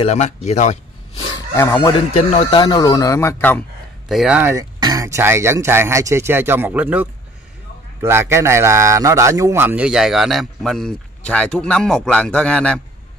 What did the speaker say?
Là mắc vậy thôi. Em không có đính chính nói tới nó luôn nữa mất công. Thì đó, xài vẫn xài 2 cc cho 1 lít nước. Là cái này là nó đã nhú mầm như vậy rồi anh em. Mình xài thuốc nấm một lần thôi nha anh em.